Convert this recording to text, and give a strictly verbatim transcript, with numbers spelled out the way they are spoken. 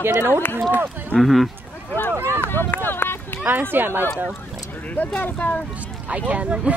Get an old one. Mm-hmm. Honestly, I might though. Go get it, Bella. I can.